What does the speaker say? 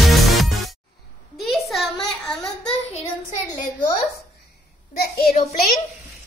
These are my another hidden set Legos. The aeroplane.